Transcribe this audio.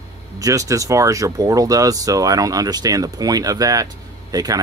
just as far as your portal does, so I don't understand the point of that. It kind of